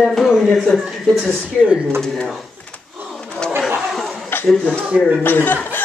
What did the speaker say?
That movie, it's a scary movie now. Oh, it's a scary movie.